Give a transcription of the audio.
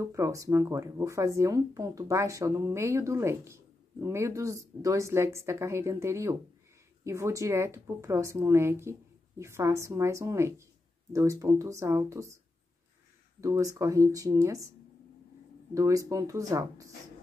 O próximo agora, vou fazer um ponto baixo, ó, no meio do leque, no meio dos dois leques da carreira anterior. E vou direto pro próximo leque e faço mais um leque. Dois pontos altos, duas correntinhas, dois pontos altos.